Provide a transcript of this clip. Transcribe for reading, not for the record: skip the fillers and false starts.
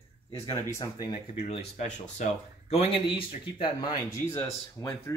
is going to be something that could be really special. So going into Easter, keep that in mind. Jesus went through